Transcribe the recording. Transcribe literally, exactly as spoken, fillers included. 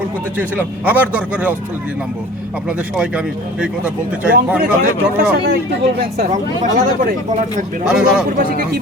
করতে চেয়েছিলাম, আবার দরকার হলে অস্ত্র দিয়ে নামবো। আপনাদের সবাইকে আমি এই কথা বলতে চাই, বাংলাদেশ জনগণ একটু বলবেন স্যার, আলাদা করে। আরে দাঁড়াও। রংপুরবাসীকে কি?